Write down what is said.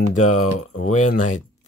And when I